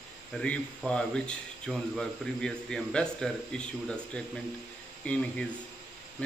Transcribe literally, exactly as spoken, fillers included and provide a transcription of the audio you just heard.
Reef, for which Jones was previously ambassador, issued a statement in his.